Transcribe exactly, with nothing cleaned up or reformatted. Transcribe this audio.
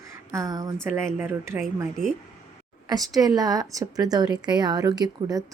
ಒಂದು ಸಲ ಎಲ್ಲರೂ ಟ್ರೈ ಮಾಡಿ. ಅಷ್ಟೇ ಅಲ್ಲ, ಚಪ್ರದ ಅವರೆಕಾಯಿ ಆರೋಗ್ಯ ಕೂಡ.